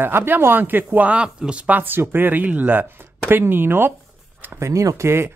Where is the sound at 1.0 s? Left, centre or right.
Centre; by 3.9 s right.